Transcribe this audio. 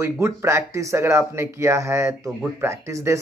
कोई good practice अगर आपने किया है तो गुड प्रैक्टिस दे।